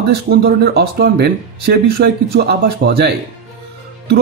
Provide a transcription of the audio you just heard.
বাংলাদেশ কোন ধরনের অস্ত্র আনবেন সে বিষয়ে কিছু আভাস পাওয়া যায়।